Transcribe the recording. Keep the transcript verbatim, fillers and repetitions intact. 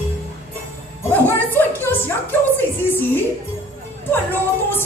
我要回转京城交子之时，半路。